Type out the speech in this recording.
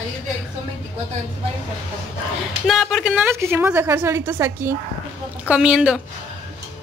Son 24, entonces vayan a su casita. No, porque no los quisimos dejar solitos aquí, comiendo.